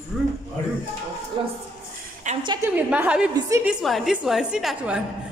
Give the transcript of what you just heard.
Lost. I'm chatting with my habibi. See this one, this one, see that one.